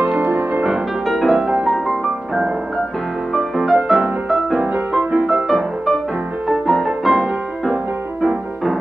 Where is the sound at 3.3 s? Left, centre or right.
Centre.